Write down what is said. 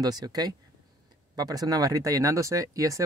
¿Ok? Va a aparecer una barrita llenándose y ese